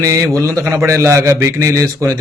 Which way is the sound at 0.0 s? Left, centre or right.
Right.